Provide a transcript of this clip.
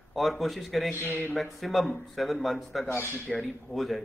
और कोशिश करें कि मैक्सिमम 7 मंथ्स तक आपकी तैयारी हो जाए।